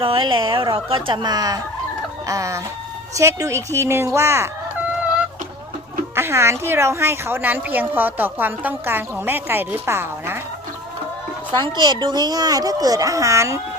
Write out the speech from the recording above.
ร้อยแล้วเราก็จะมา เช็คดูอีกทีนึงว่า อาหารที่เราให้เขานั้นเพียงพอต่อความต้องการของแม่ไก่หรือเปล่านะ สังเกตดูง่ายๆ ถ้าเกิดอาหาร